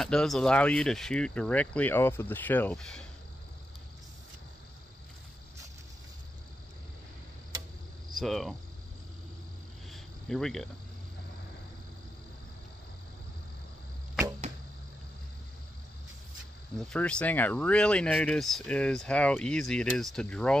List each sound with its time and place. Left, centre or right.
0.0 s speech: centre
8.2 s speech: centre
9.8 s cricket: centre
16.7 s speech: centre